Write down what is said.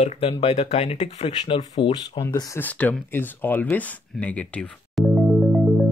Work done by the kinetic frictional force on the system is always negative.